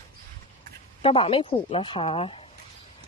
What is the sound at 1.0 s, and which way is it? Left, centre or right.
A man's voice, centre.